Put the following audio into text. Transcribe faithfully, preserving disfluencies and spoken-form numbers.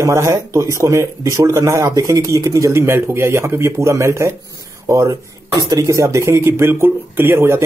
हमारा है तो इसको हमें डिसोल्व करना है। आप देखेंगे कि ये कितनी जल्दी मेल्ट हो गया। यहाँ पे भी ये पूरा मेल्ट है और इस तरीके से आप देखेंगे कि बिल्कुल क्लियर हो जाते हैं।